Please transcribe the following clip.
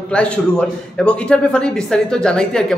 Class শুরু হর এবং এটার ব্যাপারে বিস্তারিত জানাইতে আর কি।